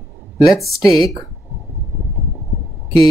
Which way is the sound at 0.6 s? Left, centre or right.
Centre.